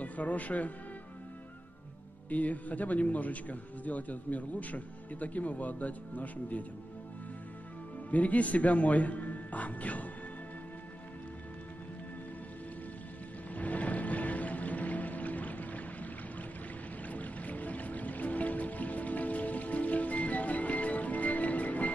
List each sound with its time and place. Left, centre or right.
0.0 s speech: left
2.2 s a man's voice: left
8.1 s a man's voice: left
13.6 s music: left